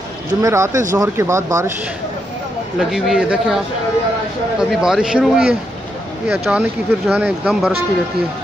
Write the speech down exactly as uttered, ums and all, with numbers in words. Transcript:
जुम्मेरात ज़ोहर के बाद बारिश लगी हुई है। देखें आप, अभी बारिश शुरू हुई है, ये अचानक ही फिर जो है ना एकदम बरसती रहती है।